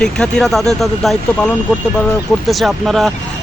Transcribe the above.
শিক্ষার্থীরা তাদের তাদের দায়িত্ব পালন করতেছে। আপনারা।